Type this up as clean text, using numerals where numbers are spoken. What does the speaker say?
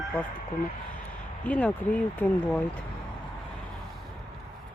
Пластиковими. І накрию кенлайт.